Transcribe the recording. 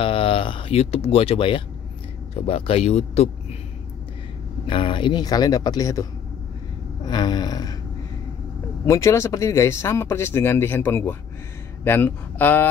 YouTube gua coba ya. Coba ke YouTube. Nah, ini kalian dapat lihat tuh. Nah, munculnya seperti ini guys, sama persis dengan di handphone gua. Dan